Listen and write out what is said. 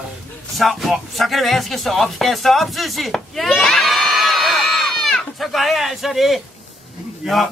Så kan det være, jeg skal stå op. Skal jeg stå op, Sissi? Ja! Så gør jeg altså det. Nå.